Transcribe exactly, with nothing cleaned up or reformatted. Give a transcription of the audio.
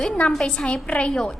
นำไปใช้ประโยชน์